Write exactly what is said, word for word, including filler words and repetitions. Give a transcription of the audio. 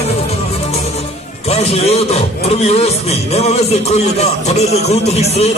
Kaže Edo, prvi osmi, nema veze koji je dan, ponedjeljak, utorak, sreda.